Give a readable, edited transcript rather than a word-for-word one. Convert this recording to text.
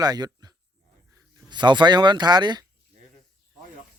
ล่ะหยุด เสาไฟของมันทาดิ